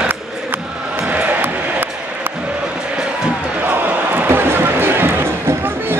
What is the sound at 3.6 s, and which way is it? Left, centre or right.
Basketball bounce, right.